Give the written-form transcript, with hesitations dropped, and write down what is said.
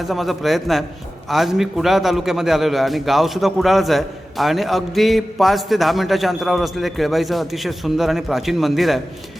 माझा प्रयत्न आहे. आज मी कुडाळ तालुक्यामध्ये आलेलो आहे आणि गावसुद्धा कुडाळच आहे आणि अगदी 5 ते 10 मिनिटाच्या अंतरावर असलेल्या केळबाईचं अतिशय सुंदर आणि प्राचीन मंदिर आहे.